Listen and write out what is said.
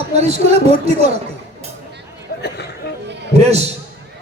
আপনার স্কুলে ভর্তি করাতে। বেশ।